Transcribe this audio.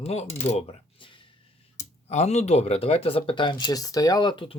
Ну, добре. А ну добре, давайте запитаємо, чи стояла тут.